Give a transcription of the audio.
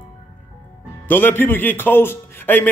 Don't let people get close. Amen.